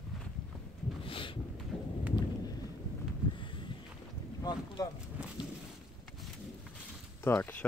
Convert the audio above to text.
Так,